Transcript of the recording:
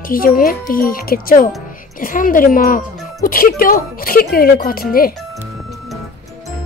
뒤집으면 이게 있겠죠? 근데 사람들이 막 어떻게 껴? 어떻게 껴? 이럴 것 같은데.